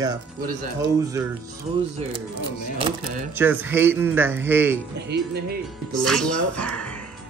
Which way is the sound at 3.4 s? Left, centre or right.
Centre.